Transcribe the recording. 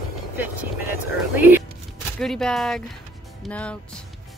15 minutes early. Goodie bag, note.